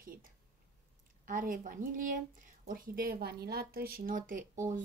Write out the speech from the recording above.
Are vanilie, orhidee vanilată și note.